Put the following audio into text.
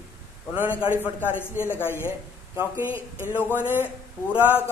उन्होंने कड़ी फटकार इसलिए लगाई है क्योंकि इन लोगों ने पूरा का।